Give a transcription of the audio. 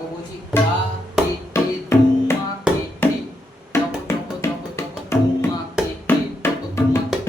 বলছি ধা কে কে ধুমা কে কে তক তক তক তক ধুমা কে কে তক ধুমা।